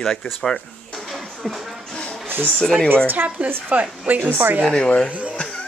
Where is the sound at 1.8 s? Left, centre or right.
Centre.